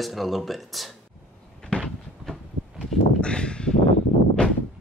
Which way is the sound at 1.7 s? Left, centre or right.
Left.